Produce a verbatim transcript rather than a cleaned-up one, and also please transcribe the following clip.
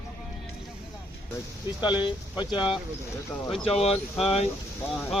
પિસ્તાલીસ, પચાસ, પંચાવન, સાઠ.